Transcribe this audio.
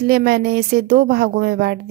इसलिए मैंने इसे दो भागों में बांट दिया।